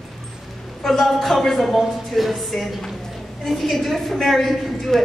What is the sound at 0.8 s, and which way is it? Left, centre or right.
Speech, centre.